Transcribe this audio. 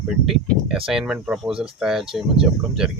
పెట్టి assignment proposals తయారు చేయమని చెప్పడం జరిగింది.